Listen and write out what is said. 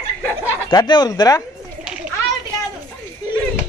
గట్నే ఉరుకుతారా?